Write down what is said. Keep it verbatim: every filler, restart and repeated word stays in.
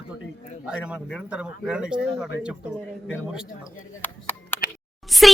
తోటి ఆయన మనకు నిరంతరం ప్రేరణ ఇస్తున్నాడని చెప్తూ నేను ముగిస్తున్నాను. శ్రీ.